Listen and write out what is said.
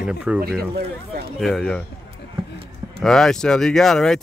Can improve, you know. Learn from. Yeah. All right, Sally, you got it right.